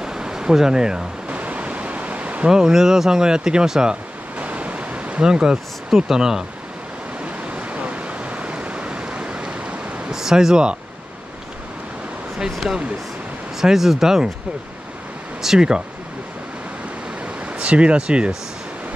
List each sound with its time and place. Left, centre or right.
0.0 s a sound: centre
1.3 s waves: right
2.4 s speech: centre
4.4 s pink noise: right
5.2 s speech: centre
7.4 s a sound: right
10.1 s speech: centre
12.6 s speech: centre
15.4 s speech: centre
17.2 s a sound: right